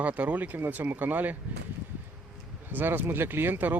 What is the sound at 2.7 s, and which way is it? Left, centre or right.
Speech, right.